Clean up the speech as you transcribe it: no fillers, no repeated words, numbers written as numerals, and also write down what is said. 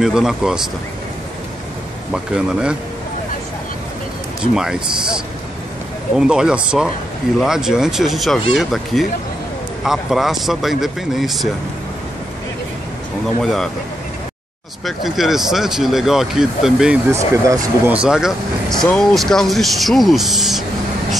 Avenida Ana Costa. Bacana, né? Demais. Vamos dar, olha só, e lá adiante a gente já vê daqui a Praça da Independência. Vamos dar uma olhada. Um aspecto interessante e legal aqui também desse pedaço do Gonzaga são os carros de churros.